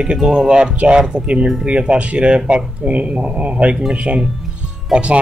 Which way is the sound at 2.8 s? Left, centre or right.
Right.